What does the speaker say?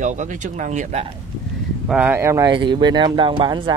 Nhiều các cái chức năng hiện đại. Và em này thì bên em đang bán giá.